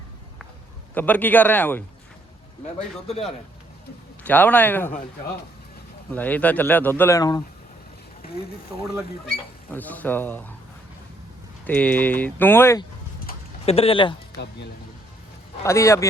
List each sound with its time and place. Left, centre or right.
0.9 s speech: centre
2.7 s a man's voice: centre
4.2 s speech: centre
6.1 s speech: centre
8.2 s speech: left
9.7 s speech: centre
11.6 s speech: centre
13.2 s a sound: centre
15.6 s speech: centre